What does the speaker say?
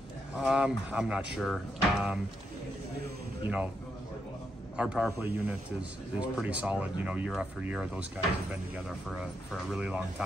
I'm not sure. You know, our power play unit is pretty solid. You know, year after year, those guys have been together for a really long time.